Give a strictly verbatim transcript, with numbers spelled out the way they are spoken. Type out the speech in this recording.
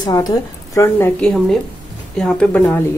साथ फ्रंट नेक की हमने यहाँ पे बना ली।